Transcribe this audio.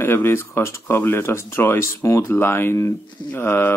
Average cost curve, let us draw a smooth line.